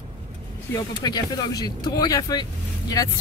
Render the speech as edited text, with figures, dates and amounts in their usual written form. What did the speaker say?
Qui ont pas pris un café, donc j'ai trois cafés gratuits.